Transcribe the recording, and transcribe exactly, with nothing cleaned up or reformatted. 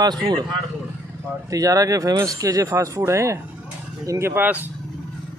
Fast food, Tijara के famous के जे fast food हैं इनके पास।